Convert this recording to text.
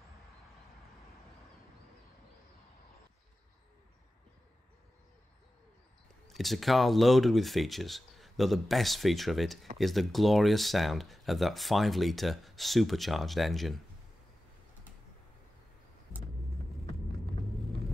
It's a car loaded with features, though the best feature of it is the glorious sound of that 5-litre supercharged engine.